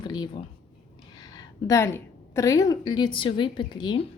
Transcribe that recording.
Вліво. Далі 3 лицьові петлі.